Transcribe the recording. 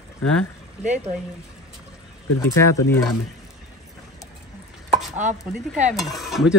हैं? ले तो आई हूँ। फिर दिखाया तो नहीं है हमें। आपको नहीं दिखाया मैंने? मुझे।